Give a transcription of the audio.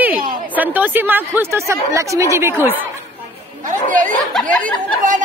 संतोषी माँ खुश तो सब लक्ष्मी जी भी खुश। अरे देवी।